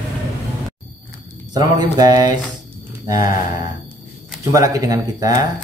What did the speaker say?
Assalamualaikum guys. Nah, jumpa lagi dengan kita.